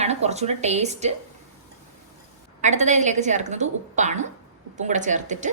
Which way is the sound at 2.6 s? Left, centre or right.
Centre.